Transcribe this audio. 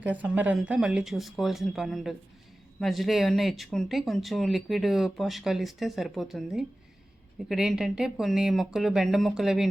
ఇంకా సమ్మర్ అంతా మళ్ళీ చూసుకోవాల్సిన పని ఉండదు. మధ్యలో ఏమన్నా ఇచ్చుకుంటే కొంచెం లిక్విడ్ పోషకాలు ఇస్తే సరిపోతుంది. ఇక్కడ ఏంటంటే కొన్ని మొక్కలు, బెండ మొక్కలు అవి.